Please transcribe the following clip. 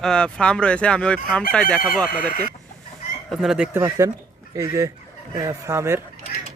Farm রয়েছে, আমি ওই ফার্মটাই দেখাবো আপনাদেরকে। আপনারা দেখতে পাচ্ছেন এই যে ফার্মের।